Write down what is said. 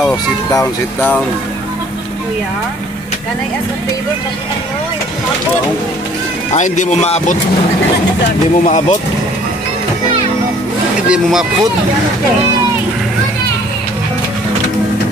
Oh, sit down, sit down. Kuya, can I ask a favor? Kasi ano, Ah, hindi mo maabot. Hindi mo maabot. Hindi mo maabot.